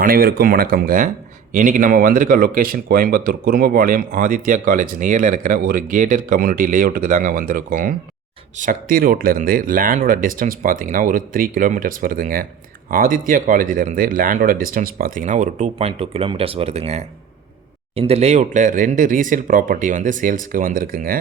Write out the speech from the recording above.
அனைவருக்கும் வணக்கம்ங்க. இன்றைக்கி நம்ம வந்திருக்க லொக்கேஷன் கோயம்புத்தூர் குரும்பபாளையம் ஆதித்யா காலேஜ் நியரில் இருக்கிற ஒரு கேட்டட் கம்யூனிட்டி லேஅவுட்டுக்கு தாங்க வந்திருக்கோம். சக்தி ரோட்லேருந்து லேண்டோட டிஸ்டன்ஸ் பார்த்தீங்கன்னா ஒரு 3 கிலோமீட்டர்ஸ் வருதுங்க. ஆதித்யா காலேஜிலேருந்து லேண்டோட டிஸ்டன்ஸ் பார்த்தீங்கன்னா ஒரு 2.2 கிலோமீட்டர்ஸ் வருதுங்க. இந்த லேஅவுட்டில் 2 ரீசேல் ப்ராப்பர்ட்டி வந்து சேல்ஸுக்கு வந்திருக்குங்க.